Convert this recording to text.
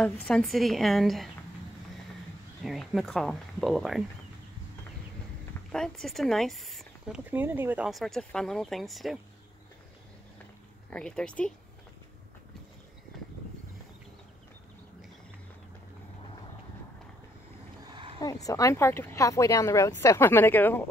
Of Sun City and McCall Boulevard. But it's just a nice little community with all sorts of fun little things to do. Are you thirsty? All right, so I'm parked halfway down the road, so I'm gonna go